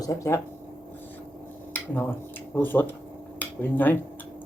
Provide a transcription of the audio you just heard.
แซ่บๆ เนาะ ปูสด เป็นไง